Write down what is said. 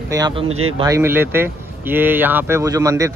तो यहाँ पे मुझे एक भाई मिले थे, ये यहाँ पे वो जो मंदिर।